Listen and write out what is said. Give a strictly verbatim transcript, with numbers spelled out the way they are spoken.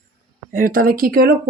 তাহলে কী করলো?